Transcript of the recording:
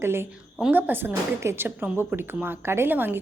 உங்கள் பசங்களுக்கு கெச்சப் ரொம்ப பிடிக்குமா? கடையில் வாங்கி.